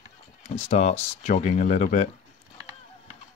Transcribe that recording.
It starts jogging a little bit.